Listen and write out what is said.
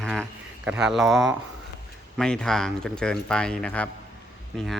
ฮะกระทะล้อ ไม่ถ่างจนเกินไปนะครับ นี่ฮะ